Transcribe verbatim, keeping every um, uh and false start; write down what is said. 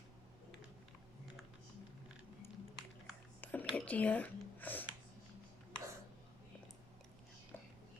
Tam yetiyor.